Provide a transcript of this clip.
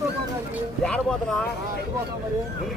ఏడబోతున్నా?